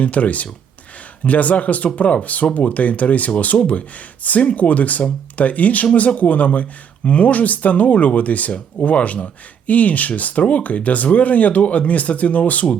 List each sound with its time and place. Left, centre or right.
0.0 s speech: left